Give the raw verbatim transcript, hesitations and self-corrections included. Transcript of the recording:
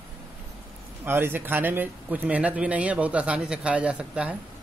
और इसे खाने में कुछ मेहनत भी नहीं है, बहुत आसानी से खाया जा सकता है।